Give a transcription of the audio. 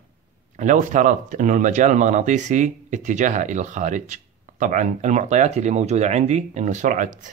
لو افترضت أنه المجال المغناطيسي اتجاهه إلى الخارج، طبعا المعطيات اللي موجودة عندي أنه سرعة.